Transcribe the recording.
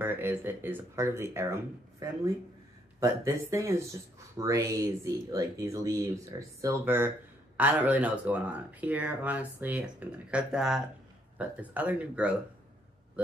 Is it is a part of the arum family, but this thing is just crazy. Like, these leaves are silver. I don't really know what's going on up here, honestly. I think I'm gonna cut that. But this other new growth